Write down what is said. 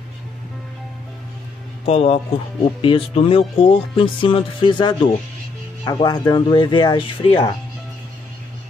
Coloco o peso do meu corpo em cima do frisador, aguardando o EVA esfriar.